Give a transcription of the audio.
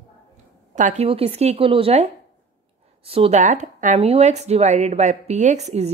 ताकि वो किसके इक्वल हो जाए, so that MUX divided by PX is